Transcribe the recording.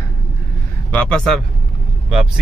वापस अब वापसी।